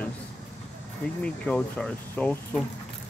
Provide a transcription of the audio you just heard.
Pygmy goats are social.